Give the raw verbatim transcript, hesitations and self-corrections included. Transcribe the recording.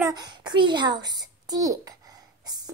Treehouse, deep.